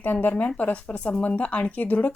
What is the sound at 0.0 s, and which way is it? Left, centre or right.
A woman's voice, left.